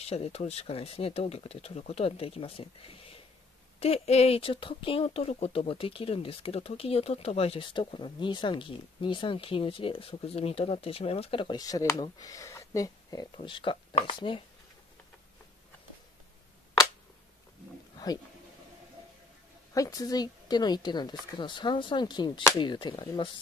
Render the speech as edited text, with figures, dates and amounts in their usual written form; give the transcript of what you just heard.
車で取るしかないですね。同玉で取ることはできません。で、一応、と金を取ることもできるんですけど、と金を取った場合ですと、この2三銀、2三金打ちで即詰みとなってしまいますから、これ飛車でのね、取るしかないですね。はい。はい、続いての一手なんですけど、3三金打ちという手があります。